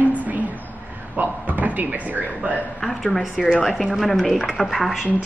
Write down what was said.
It's me. Well, I have to eat my cereal, but after my cereal, I think I'm gonna make a passion